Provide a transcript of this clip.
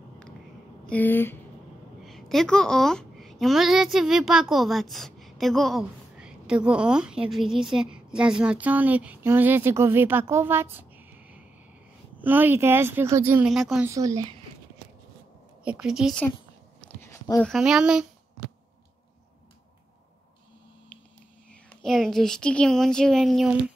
Tego o nie możecie wypakować. Tego o, jak widzicie, zaznaczony, nie możecie go wypakować. No i teraz przechodzimy na konsolę. Jak widzicie, uruchamiamy. Ja joystickiem włączyłem ją.